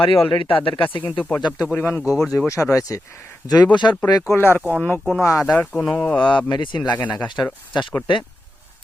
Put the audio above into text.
Already তাদের কাছে কিন্তু পর্যাপ্ত পরিমাণ গোবর জৈব সার রয়েছে। জৈব সার প্রয়োগ করলে আর অন্য কোনো আদার কোনো মেডিসিন লাগে না ঘাসটার চাষ করতে।